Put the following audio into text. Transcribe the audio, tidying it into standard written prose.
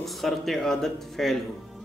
खर्क आदत फ़ैल हो।